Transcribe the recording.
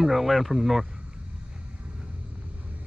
I'm gonna land from the north.